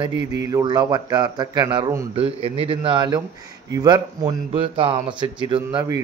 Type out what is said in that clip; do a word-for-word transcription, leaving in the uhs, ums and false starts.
രീതിയിലുള്ള വറ്റാത്ത കിണറുണ്ട്. എന്നിരുന്നാലും ഇവർ മുൻപ് താമസിച്ചിരുന്ന വീ.